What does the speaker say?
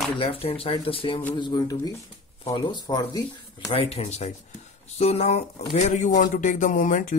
The left hand side, the same rule is going to be follows for the right hand side. So now where you want to take the moment?